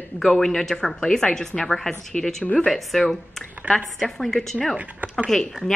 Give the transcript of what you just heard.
go in a different place, I just never hesitated to move it. So that's definitely good to know. Okay,